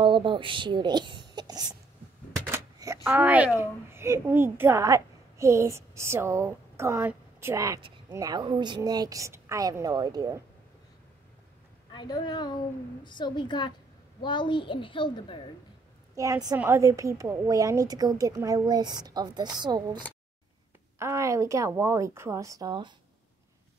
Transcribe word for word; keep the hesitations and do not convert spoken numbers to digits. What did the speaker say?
All about shooting. Alright, we got his soul contract. Now who's next? I have no idea. I don't know. So we got Wally and Hildeberg. Yeah, and some other people. Wait, I need to go get my list of the souls. Alright, we got Wally crossed off.